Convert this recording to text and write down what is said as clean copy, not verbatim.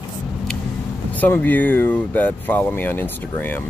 Some of you that follow me on Instagram